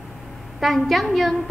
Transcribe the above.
តែអញ្ចឹងយើង។